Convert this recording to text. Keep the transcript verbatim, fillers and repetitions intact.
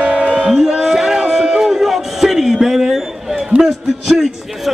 Yeah. Shout out to New York City, baby. Mister Cheeks.